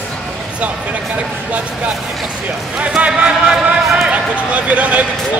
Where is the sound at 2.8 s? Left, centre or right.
Right.